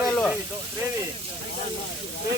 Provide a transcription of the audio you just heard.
23.